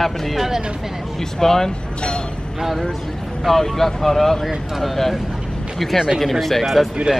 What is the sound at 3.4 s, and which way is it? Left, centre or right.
Speech, centre.